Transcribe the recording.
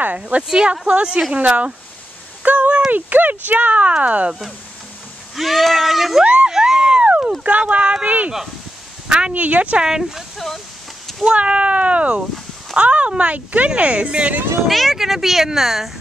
Let's see how close you can go. Go, Ari. Good job. Yeah, you made it. Go, Ari. Anya, your turn. Whoa. Oh my goodness. Yeah, you made it too. They are going to be in the